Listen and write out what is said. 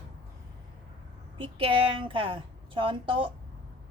พริกแกงค่ะ ช้อนโต๊ะ